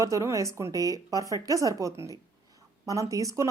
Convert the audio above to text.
తురుము వేసుకుంటే పర్ఫెక్ట్గా సరిపోతుంది. మనం తీసుకున్న.